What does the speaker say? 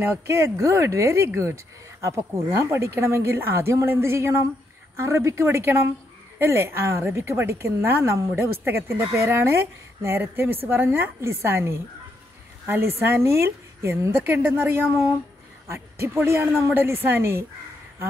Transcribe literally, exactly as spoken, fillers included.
Okay, good, very good. അപ്പോൾ ഖുർആൻ പഠിക്കണമെങ്കിൽ ആദ്യം നമ്മൾ എന്ത് ചെയ്യണം? അറബിക്ക് പഠിക്കണം അല്ലേ? ആ അറബിക്ക് പഠിക്കുന്ന നമ്മുടെ പുസ്തകത്തിന്റെ പേരാണ് നേരത്തെ മിസ് പറഞ്ഞ ലിസാനി. ആ ലിസാനിയിൽ എന്തൊക്കെ ഉണ്ടെന്നറിയാമോ? അടിപൊളിയാണ് നമ്മുടെ ലിസാനി.